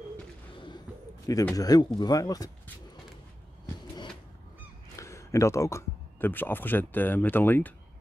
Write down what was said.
Dit hebben ze heel goed beveiligd. En dat ook. Dat hebben ze afgezet met een lint.